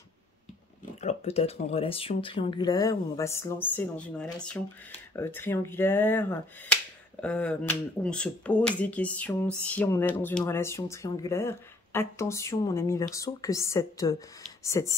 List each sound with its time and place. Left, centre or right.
1.0 s speech: centre